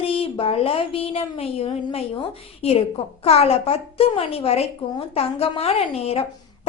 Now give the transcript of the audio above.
பலவீனமையும் இருக்கும். காலை 10 மணி வரைக்கும் தங்கமான நேரம்.